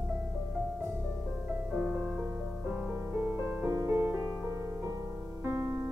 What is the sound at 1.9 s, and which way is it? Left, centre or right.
Music, right.